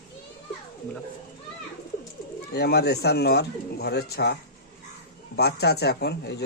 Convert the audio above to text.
এই আমার রেসার নর, ঘরের ছা, বাচ্চা আছে এখন, এই।